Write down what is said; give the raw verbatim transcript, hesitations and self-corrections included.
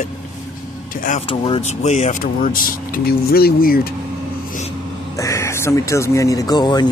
To afterwards, way afterwards. It can be really weird. If somebody tells me I need to go, I need